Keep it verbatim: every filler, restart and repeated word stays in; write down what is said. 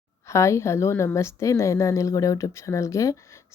Hi, hello, ನಮಸ್ತೆ. ನಯನ Anil Gowda YouTube ಚಾನಲ್ಗೆ.